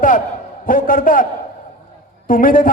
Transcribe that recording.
हो करतात. तुम्ही ते.